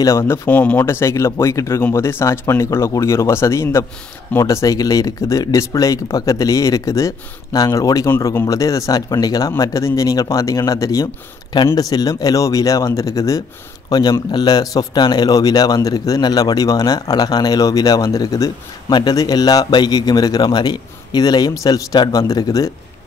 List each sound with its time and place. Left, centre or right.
0.0 s speech: left
0.5 s speech: centre
0.8 s speech: left
11.5 s speech: left
11.8 s speech: left
13.8 s speech: left